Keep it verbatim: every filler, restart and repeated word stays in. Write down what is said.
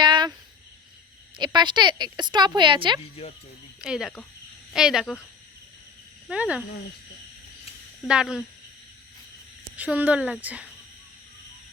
এ পাশটা স্টপ হয়ে আছে। এই দেখো, এই দেখো, দেখেছো? দারুণ সুন্দর লাগছে।